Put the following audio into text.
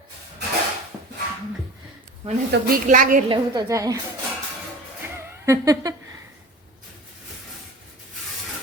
મને તો બીક લાગે એટલે હું તો જાય.